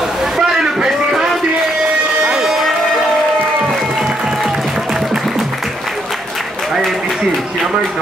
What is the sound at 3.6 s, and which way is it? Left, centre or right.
Music, centre.